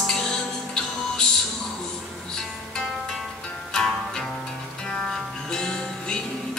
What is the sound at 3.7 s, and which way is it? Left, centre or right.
Music, centre.